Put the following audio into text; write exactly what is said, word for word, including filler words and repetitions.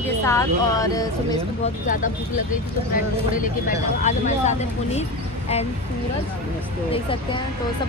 के साथ। और सुमेश को बहुत ज़्यादा भूख लग गई थी तो ब्रेड पकौड़े लेके बैठा हुआ। आज हमारे साथ है पुनीत एंड सूरज, देख सकते हैं। तो सब।